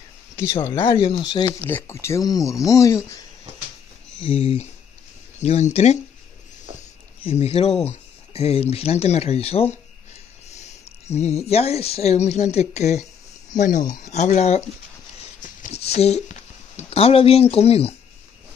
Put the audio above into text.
Quiso hablar, yo no sé, le escuché un murmullo y yo entré y me dijeron, el vigilante me revisó. Y ya es el vigilante que, bueno, habla, sí, habla bien conmigo.